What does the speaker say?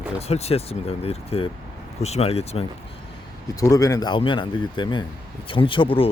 설치했습니다. 근데 이렇게 보시면 알겠지만 이 도로변에 나오면 안 되기 때문에 경첩으로.